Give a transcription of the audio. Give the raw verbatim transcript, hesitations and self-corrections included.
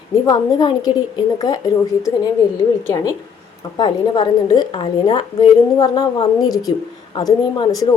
നീ വന്ന് കാണിക്കടി എന്നൊക്കെ രോഹിത് ഇങ്ങനെ വെല്ലുവിളിക്കുകയാണ്. അപ്പോൾ അലീന പറയുന്നുണ്ട്, അലീന വരും എന്ന് പറഞ്ഞാൽ വന്നിരിക്കും, അത് നീ മനസ്സിൽ.